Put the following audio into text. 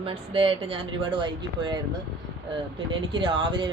Women's day ആയിട്ട് ഞാൻ ഒരുപാട് വൈകിപ്പോയായിരുന്നു. പിന്നെ എനിക്ക് രാവിലെ.